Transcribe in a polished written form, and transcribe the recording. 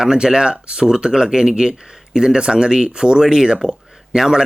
കാരണം ചില സുഹൃത്തുക്കളൊക്കെ എനിക്ക് ഇതിന്റെ സംഗതി ഫോർവേഡ് ചെയ്തപ്പോൾ ഞാൻ വളരെ